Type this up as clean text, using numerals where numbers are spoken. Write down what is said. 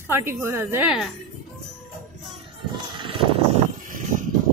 44 அது.